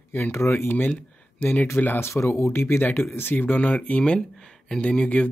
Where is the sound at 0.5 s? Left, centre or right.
Left.